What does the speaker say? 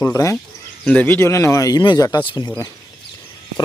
சொல்கிறேன். இந்த வீடியோவில் நான் இமேஜ் அட்டாச் பண்ணி விட்றேன்.